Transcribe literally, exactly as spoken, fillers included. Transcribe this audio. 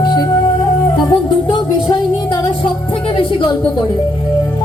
তখন দুটো বিষয় নিয়ে তারা সব থেকে বেশি গল্প করে।